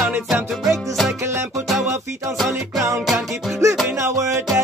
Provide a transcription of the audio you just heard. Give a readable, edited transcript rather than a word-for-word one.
It's time to break the cycle and put our feet on solid ground. Can't keep living a world that